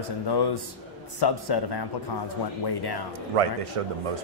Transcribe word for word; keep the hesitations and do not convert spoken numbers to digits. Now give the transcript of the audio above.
And those subset of amplicons went way down. Right, right? They showed the most.